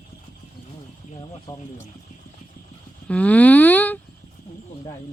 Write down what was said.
โอ้ย ยังว่า 2 เดือน ได้